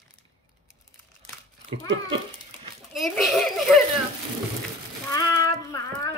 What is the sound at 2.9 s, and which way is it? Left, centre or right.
Speech, centre.